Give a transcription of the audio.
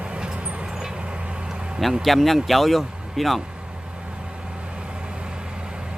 ยังแจ่มยังแจ๋วอยู่พี่น้อง